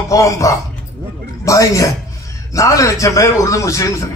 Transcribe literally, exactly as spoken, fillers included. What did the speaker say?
போவோம்பா பாய்ங்க. நாலு லட்சம் பேர் உருது முஸ்லீம்ஸ்.